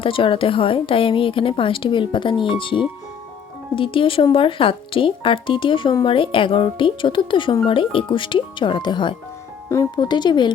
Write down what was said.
চড়াতে হয়, তাই আমি এখানে 5টি বেলপাতা নিয়েছি। দ্বিতীয় সোমবার 7টি, আর তৃতীয় সোমবারে 11টি, চতুর্থ সোমবারে 21টি চড়াতে হয়। আমি প্রতিটি বেল